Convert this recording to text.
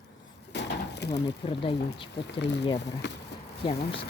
Вони продають по 3 євро. Я вам скажу.